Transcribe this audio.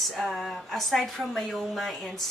Aside from myoma and